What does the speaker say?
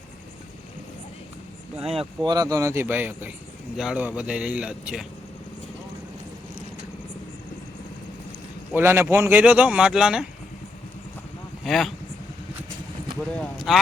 અહીંયા કોરા તો નથી ભાઈ, કઈ ઝાડવા બધા લીલા જ છે. ઓલાને ફોન કર્યો તો માટલાને? હે?